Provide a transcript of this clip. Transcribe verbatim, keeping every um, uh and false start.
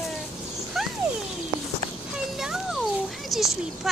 Hi. Hello. How's your sweet.